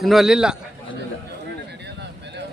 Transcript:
ಇನ್ನೂ ಅಲ್ಲಿಲ್ಲ.